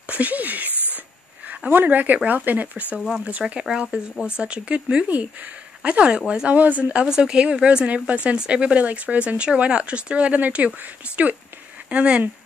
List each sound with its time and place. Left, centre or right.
0.0 s a sound: right
1.7 s a woman's voice: right
3.5 s a woman's voice: centre
11.9 s a woman's voice: right